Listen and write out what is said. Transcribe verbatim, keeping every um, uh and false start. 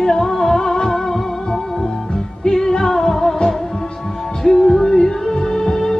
It all belongs to you.